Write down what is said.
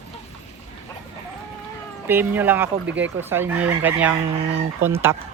PM nyo lang ako, bigay ko sa inyo yung kanyang contact.